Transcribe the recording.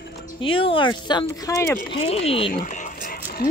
You are some kind of pain.